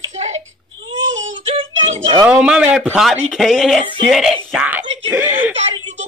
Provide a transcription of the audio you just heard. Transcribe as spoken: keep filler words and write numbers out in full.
Oh, my man Poppy K has here that shot.